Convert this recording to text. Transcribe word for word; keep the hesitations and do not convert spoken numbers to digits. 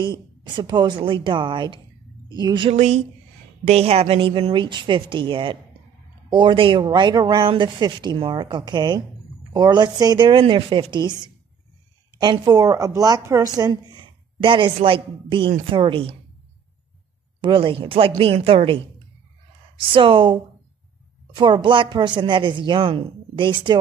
Supposedly died. Usually they haven't even reached fifty yet, or they are right around the fifty mark, okay? Or let's say they're in their fifties. And for a black person, that is like being thirty. Really, it's like being thirty. So for a black person, that is young. They still